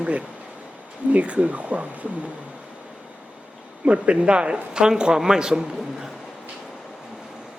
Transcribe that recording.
เร็จ นี่คือความสมบูรณ์ มันเป็นได้ทั้งความไม่สมบูรณ์นะ